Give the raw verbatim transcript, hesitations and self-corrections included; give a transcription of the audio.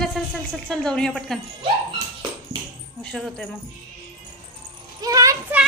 चल चल चल चल, जाऊन ये पटकन, उशीर होतोय मग.